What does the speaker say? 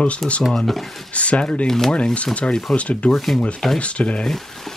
Post this on Saturday morning since I already posted Dorking with Dice today.